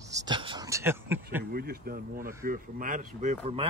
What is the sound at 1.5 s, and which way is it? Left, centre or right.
Speech, right.